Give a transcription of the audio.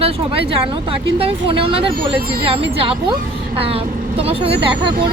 সবাই জানো তা, কিন্তু আমি ফোনে ওনাদের বলেছি যে আমি যাব, তোমার সঙ্গে দেখা করব।